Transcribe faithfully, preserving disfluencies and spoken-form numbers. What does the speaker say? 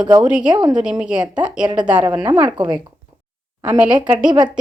ಗೌರಿಗೆ, ಒಂದು ನಿಮಗೆ ಅಂತ ಎರಡು ದಾರವನ್ನು ಮಾಡ್ಕೋಬೇಕು. ಆಮೇಲೆ ಕಡ್ಡಿ ಬತ್ತಿ.